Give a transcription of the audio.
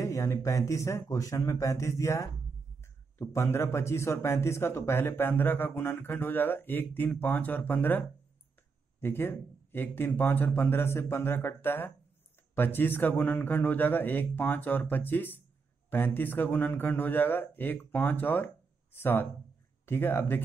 यानी 35 है, क्वेश्चन में 35 दिया है, तो 15, 25 और 35 का, तो पहले 15 का गुणनखंड हो जाएगा 1, 3, 5 और 15। देखिए 1, 3, 5 और 15 से 15 कटता है। 25 का गुणनखंड हो जाएगा 1, 5 और 25। 35 का गुणनखंड हो जाएगा 1, 5 और 7। ठीक है, अब देखिए।